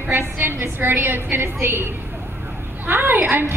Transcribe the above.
Preston, Miss Rodeo Tennessee. Hi, I'm